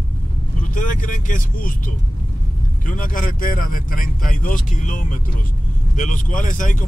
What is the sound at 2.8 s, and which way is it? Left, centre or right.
Speech, left.